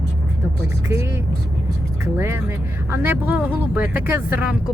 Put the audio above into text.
Топольки, клени, а небо голубе, таке зранку.